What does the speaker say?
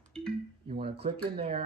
You want to click in there.